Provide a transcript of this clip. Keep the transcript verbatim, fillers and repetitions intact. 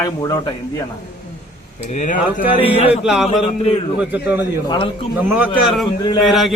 മൂടോട്ടെ, എന്ത് ചെയ്യണം? ആൾക്കാർ ഈ ഗ്ലാമറും വെച്ചിട്ടാണ് ചെയ്യണത്. നമ്മളൊക്കെ. വൈരാഗ്യം.